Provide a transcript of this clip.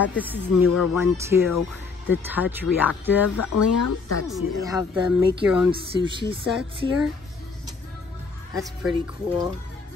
This is newer one too. The Touch Reactive lamp. That's new. They have the make your own sushi sets here. That's pretty cool.